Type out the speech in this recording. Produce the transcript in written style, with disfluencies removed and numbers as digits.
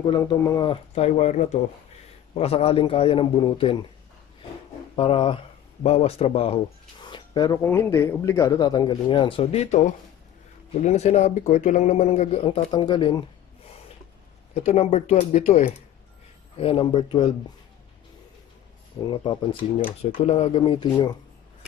Ko lang tong mga tie wire na to, baka sakaling kaya ng bunutin para bawas trabaho. Pero kung hindi, obligado tatanggalin yan. So dito, tulad na sinabi ko, ito lang naman ang tatanggalin. Ito number 12 ito eh. Ayan, number 12. Kung mapapansin nyo. So ito lang gagamitin nyo.